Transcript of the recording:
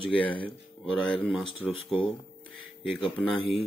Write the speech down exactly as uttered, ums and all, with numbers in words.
गया है और आयरन मास्टर उसको एक अपना ही।